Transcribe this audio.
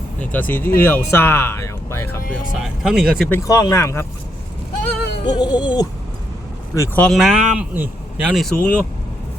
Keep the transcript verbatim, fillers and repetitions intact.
นี่ก็สีเลี้ยวซ้ายออกไปครับเลี้ยวซ้ายทั้งนี้ก็สิเป็นคลองน้ำครับ โอ้โอ้โอ้โอ้ หรือคลองน้ำนี่แถวนี้สูงอยู่